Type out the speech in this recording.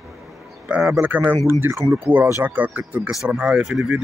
بالك أنا نقول ندير لكم le courage هكا، تقصر معايا في les vidéos.